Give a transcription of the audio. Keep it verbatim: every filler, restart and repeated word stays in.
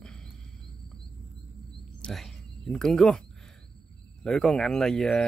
Đây, dính cứng cứng không? Lưỡi con ngạnh là.